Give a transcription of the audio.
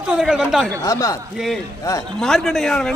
தூதர்கள் வந்தார்கள். ஆமா. மார்க்கண்டேயன்.